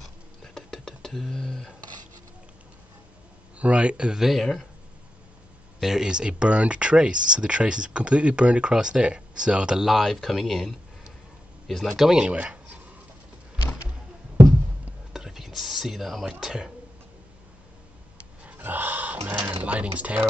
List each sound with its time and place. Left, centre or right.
0.6 s a sound: centre
3.5 s speech: right
4.3 s speech: centre
5.8 s speech: centre
9.8 s speech: centre
12.1 s speech: centre
15.1 s whispering: centre
16.3 s speech: centre
18.6 s a sound: right
19.5 s speech: right